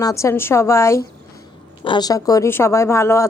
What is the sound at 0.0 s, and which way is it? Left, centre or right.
Speech, centre.